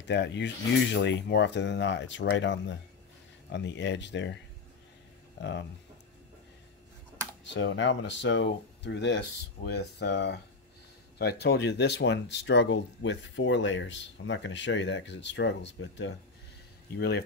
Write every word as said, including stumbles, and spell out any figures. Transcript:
That usually, more often than not, it's right on the on the edge there. Um, so now I'm gonna sew through this with, uh, so I told you this one struggled with four layers. I'm not gonna show you that 'cause it struggles, but, uh, you really have